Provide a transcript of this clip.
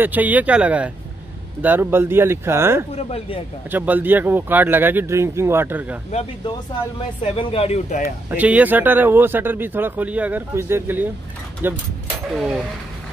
अच्छा ये क्या लगा है? दारू बल्दिया लिखा है पूरा बल्दिया का। अच्छा बल्दिया का वो कार्ड लगा है कि ड्रिंकिंग वाटर का। मैं अभी 2 साल में 7 गाड़ी उठाया। अच्छा ये शटर है, वो शटर भी थोड़ा खोलिए अगर कुछ देर के लिए जब तो।